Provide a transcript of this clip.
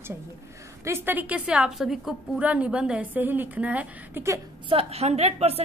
चाहिए। तो इस तरीके से आप सभी को पूरा निबंध ऐसे ही लिखना है, ठीक है। 100%